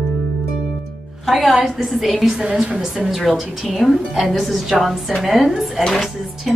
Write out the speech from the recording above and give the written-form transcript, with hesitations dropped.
Hi guys, this is Amy Simmons from the Simmons Realty Team, and this is John Simmons, and this is Tim.